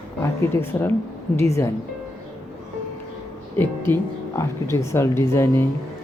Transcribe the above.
Architectural design. একটি architectural ডিজাইনে।